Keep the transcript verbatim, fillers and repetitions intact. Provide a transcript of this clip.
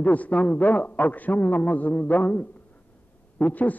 Hindistan'da akşam namazından iki.